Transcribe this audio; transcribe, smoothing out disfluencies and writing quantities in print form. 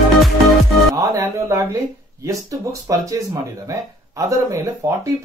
ನಾನ್ annual ಆಗ್ಲಿ, ಎಷ್ಟು books purchase ಮಾಡಿದಾನೆ ಅದರ ಮೇಲೆ 40.